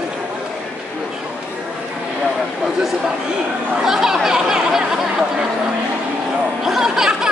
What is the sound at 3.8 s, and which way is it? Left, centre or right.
Chatter, centre.